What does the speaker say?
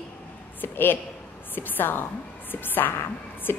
11 12 13